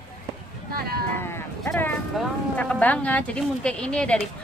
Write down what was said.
Nah, cakep banget. Jadi mooncake ini dari